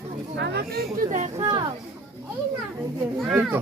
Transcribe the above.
আমাকে একটু দেখাও। এই তো।